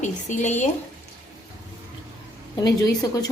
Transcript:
પીસી લઈએ. તમે જોઈ શકો છો.